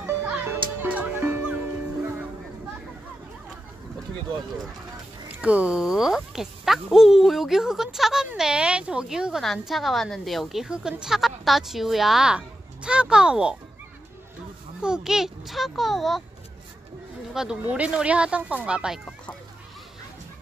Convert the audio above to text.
어떻게 도와줘? 꾹 했어? 오, 여기 흙은 차갑네. 저기 흙은 안 차가웠는데 여기 흙은 차갑다, 지우야. 차가워. 흙이 차가워. 누가 너 모래놀이 하던 건가 봐, 이거 컵.